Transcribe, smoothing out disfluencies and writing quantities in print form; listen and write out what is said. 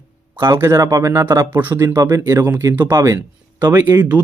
কালকে যারা পাবেন না তারা পরশু দিন পাবেন, এরকম কিন্তু পাবেন। তবে এই দু